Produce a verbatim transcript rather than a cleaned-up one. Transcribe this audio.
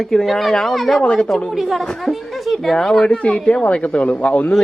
ഞാൻ ഞാൻ ഒന്നേ പുതയ്ക്കത്തുള്ളൂ. മൂടി കിടക്കുന്ന നിന്റെ ഷീറ്റ്. ഞാൻ ഒരു ഷീറ്റേ പുതയ്ക്കത്തുള്ളൂ. ഒന്ന്.